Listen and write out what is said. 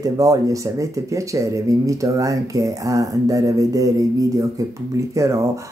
Voglia, se avete piacere, vi invito anche a andare a vedere i video che pubblicherò.